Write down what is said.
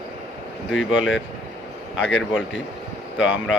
দুই বলের আগের বলটি। তো আমরা।